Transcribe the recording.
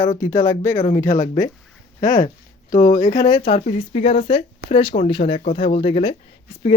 কারো তিতা লাগবে, কারো মিঠা লাগবে। হ্যাঁ, তো এখানে 4 পিস স্পিকার আছে, ফ্রেশ কন্ডিশন এক কথায় বলতে গেলে। স্পিকার।